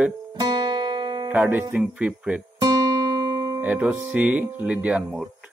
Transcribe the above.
Third string fifth fret. এইটো C Lydian mode.